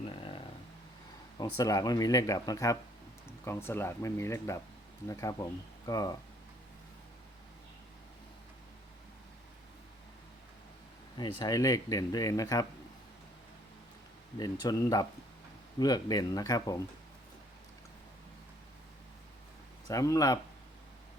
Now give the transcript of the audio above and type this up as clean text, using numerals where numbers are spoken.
กองสลากไม่มีเลขดับนะครับ กองสลากไม่มีเลขดับนะครับผมก็ ให้ใช้เลขเด่นตัวเองนะครับ เด่นชนดับ เลือกเด่นนะครับผม สำหรับ